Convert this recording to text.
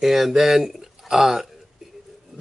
And then